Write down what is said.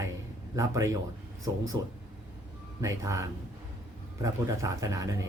รับประโยชน์สูงสุด ในทาง พระพุทธศาสนานั่นเอง